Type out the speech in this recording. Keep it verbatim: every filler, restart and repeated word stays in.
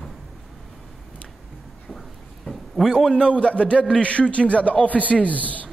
We all know that the deadly shootings at the offices